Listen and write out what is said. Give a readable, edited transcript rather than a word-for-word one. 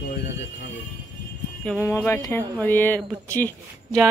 ये मम्मा बैठे हैं और ये बुच्ची जा।